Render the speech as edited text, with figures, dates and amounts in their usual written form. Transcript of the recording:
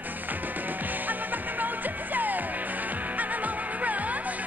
I'm a rock and roll gypsy, and I'm on the run.